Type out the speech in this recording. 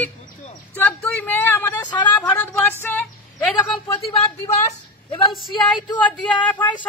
14ই মে আমাদের সারা ভারতবর্ষে এরকম প্রতিবাদ দিবস এবং CITU ও DYFI।